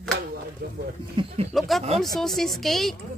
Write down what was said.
Look at all Susie's cake.